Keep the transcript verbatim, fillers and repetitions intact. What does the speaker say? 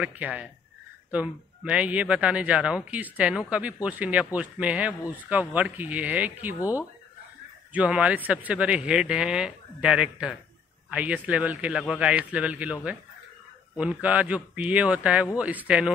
क्या है। तो मैं ये बताने जा रहा हूँ कि स्टेनो का भी post India post में है। वो उसका वर्क ये है कि वो जो हमारे सबसे बड़े हेड हैं, director, I A S level के, लगभग आई A S level के लोग हैं, उनका जो पी ए होता है वो स्टेनो।